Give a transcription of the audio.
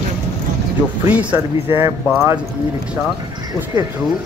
जो free service है बाज ई रिक्शा, उसके थ्रू।